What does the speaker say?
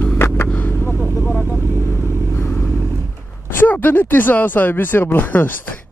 شو عطيني اتساع صاحبي، سير بلاصتك.